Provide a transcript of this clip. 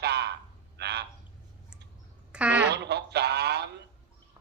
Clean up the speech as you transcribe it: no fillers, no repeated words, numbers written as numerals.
จ้านะ ค่ะ 063